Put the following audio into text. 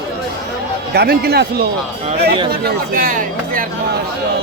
গাভিন কিনে আসলো।